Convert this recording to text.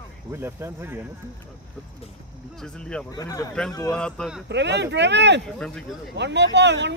वो भी left hand से लिया ना? नीचे से लिया, पता नहीं लेफ्ट हैंड तो आता है। Praveen, Praveen. Left hand से किया। One more ball, one.